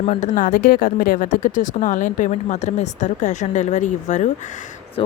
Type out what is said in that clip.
ఉంటుంది. నా దగ్గరే కాదు, మీరు ఎవరి దగ్గర చేసుకున్న ఆన్లైన్ పేమెంట్ మాత్రమే ఇస్తారు, cash on delivery ఇవ్వరు. సో.